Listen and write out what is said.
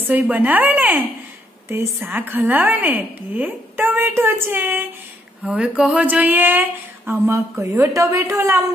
રસોઈ બનાવે ને તે શાક હલાવે ને તે ટમેટો છે. હવે કહો જોઈએ, આમાં કયો ટમેટો લાંબો?